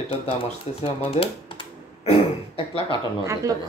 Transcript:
এটার দাম আসতেছে আমাদের 1,58,000 টাকা।